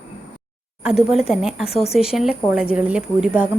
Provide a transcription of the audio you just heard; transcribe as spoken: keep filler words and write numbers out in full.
അതുപോലെ തന്നെ അസോസിയേഷനിലെ കോളേജുകളിലെ ഭൂരിഭാഗം.